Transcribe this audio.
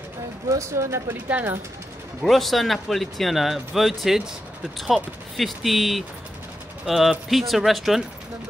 Grosso Napolitana. Grosso Napolitana, voted the top 50 pizza restaurant.